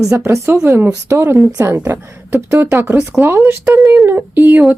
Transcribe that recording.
Запрасовуємо в сторону центра. Тобто отак розклали штанину і от.